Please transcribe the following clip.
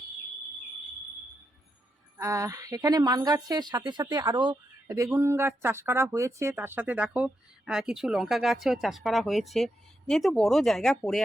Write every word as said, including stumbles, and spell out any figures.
এখানে মান গাছের সাথে সাথে আরও বেগুন গাছ চাষ করা হয়েছে, তার সাথে দেখো কিছু লঙ্কা গাছও চাষ করা হয়েছে। যেহেতু বড় জায়গা পড়ে।